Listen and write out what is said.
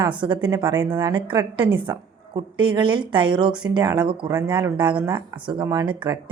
അസുഖത്തിന് പറയുന്നതാണ് ക്രെട്ടനിസം. കുട്ടികളിൽ തൈറോക്സിൻ്റെ അളവ് കുറഞ്ഞാൽ ഉണ്ടാകുന്ന അസുഖമാണ്.